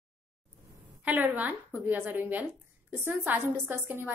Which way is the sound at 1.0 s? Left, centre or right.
Right.